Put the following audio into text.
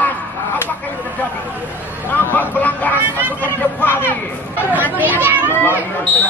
Apakah yang terjadi? Nampak pelanggaran dilakukan Jepari. Kembali.